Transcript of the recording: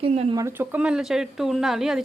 అనమాట. చుక్కమల్లె చెట్టు ఉండాలి, అది.